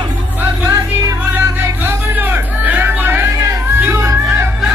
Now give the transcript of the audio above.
Pagbati mula kay Governor Hermogenes Jun.